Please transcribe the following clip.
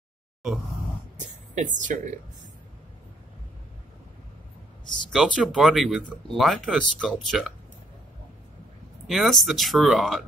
It's true. Sculpt your body with liposculpture. Yeah, that's the true art.